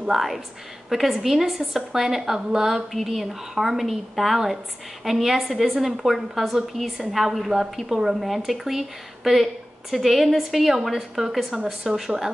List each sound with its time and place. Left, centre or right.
0.0 s a woman's voice: centre
2.9 s a woman's voice: centre